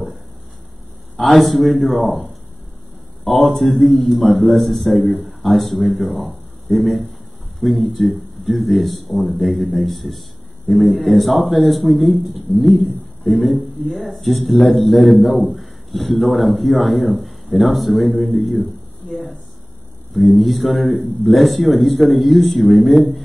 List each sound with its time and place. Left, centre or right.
1.2 s a man's voice: centre
19.0 s a sound: centre
20.1 s a man's voice: centre